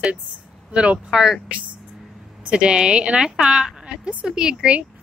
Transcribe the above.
Its little parks today, and I thought this would be a great